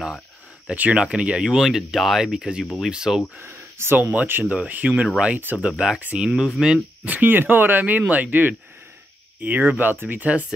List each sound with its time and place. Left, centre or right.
0.7 s speech: centre
2.6 s speech: centre
2.9 s speech: centre
3.3 s speech: right
4.0 s speech: right
7.1 s speech: right